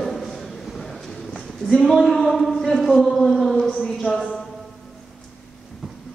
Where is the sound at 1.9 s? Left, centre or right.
Centre.